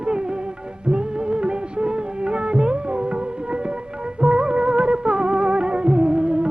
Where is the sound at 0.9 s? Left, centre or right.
Right.